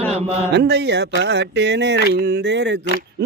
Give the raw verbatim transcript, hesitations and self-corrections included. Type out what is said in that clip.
அந்தைய பாட்டு நிறைந்திருக்கும்.